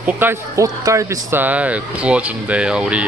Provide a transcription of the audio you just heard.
꽃갈비살 구워준대요. 우리